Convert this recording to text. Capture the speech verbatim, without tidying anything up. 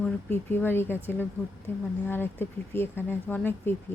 ওর পিপি বাড়ি গেছিলো ঘুরতে, মানে আর একটা পিপি এখানে আছে, অনেক পিপি।